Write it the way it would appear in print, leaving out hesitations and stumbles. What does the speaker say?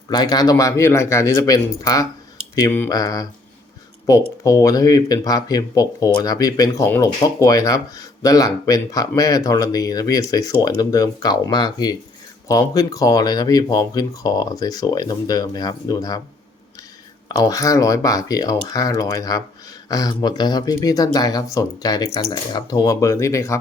รายการต่อมาพี่รายการนี้จะเป็นพระพิมพ์ ปกโพนะพี่เป็นพระพิมพ์ปกโพนะครับพี่เป็นของหลวงพ่อกวยนะครับ ด้านหลังเป็นพระแม่ธรณีนะพี่สวยๆเดิมๆเก่ามากพี่ พร้อมขึ้นคอเลยนะพี่พร้อมขึ้นคอสวยๆเดิมๆเลยครับดูนะครับ เอา500 บาทพี่เอา500ครับ หมดแล้วครับพี่ท่านใดครับสนใจในการไหนครับโทรมาเบอร์นี้เลยครับ